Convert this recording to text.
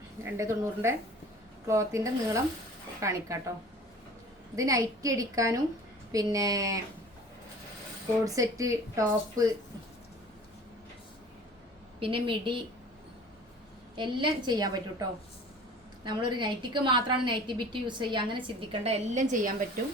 2.90-ന്റെ ക്ലോത്തിന്റെ നീളം കാണിക്കാം കേട്ടോ. ഇത് നൈറ്റി അടിക്കാനും പിന്നെ code set, top, പിന്നെ മിഡി എല്ലാം ചെയ്യാൻ പറ്റും കേട്ടോ. നമ്മളൊരു നൈറ്റിക്ക് മാത്രമാണ് nightie bit use ചെയ്യുക അങ്ങനെ ചിന്തിക്കേണ്ട, എല്ലാം ചെയ്യാൻ പറ്റും.